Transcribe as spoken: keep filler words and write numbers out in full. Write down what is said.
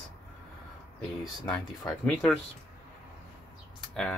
Is ninety-five meters.